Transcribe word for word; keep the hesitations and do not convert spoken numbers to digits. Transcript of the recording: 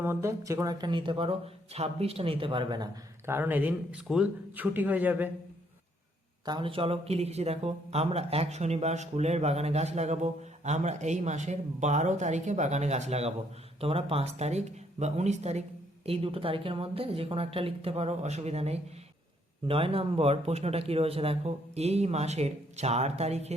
মধ্যে যে কোনো একটা নিতে পারো, ছাব্বিশটা নিতে পারবে না, কারণ এদিন স্কুল ছুটি হয়ে যাবে। তাহলে চলো কি লিখেছি দেখো, আমরা এক শনিবার স্কুলের বাগানে গাছ লাগাবো। আমরা এই মাসের বারো তারিখে বাগানে গাছ লাগাবো। তোমরা পাঁচ তারিখ বা উনিশ তারিখ এই দুটো তারিখের মধ্যে যে কোনো একটা লিখতে পারো, অসুবিধা নেই। নয় নম্বর প্রশ্নটা কি রয়েছে দেখো, এই মাসের চার তারিখে।